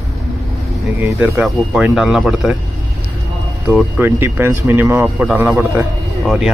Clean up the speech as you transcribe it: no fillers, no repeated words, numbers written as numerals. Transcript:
देखिए इधर पे आपको कॉइन डालना पड़ता है, तो 20 पेंस मिनिमम आपको डालना पड़ता है। और यहाँ।